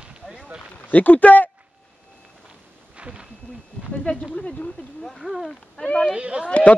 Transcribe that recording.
Écoutez. Faites du bruit, faites du bruit, faites du bruit. Allez, parlez.